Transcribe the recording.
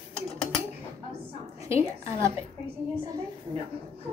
See, I love it. No.